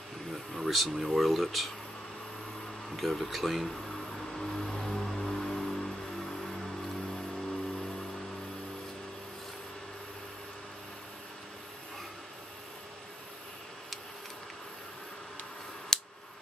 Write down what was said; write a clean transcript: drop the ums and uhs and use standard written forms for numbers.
I recently oiled it and gave it a clean.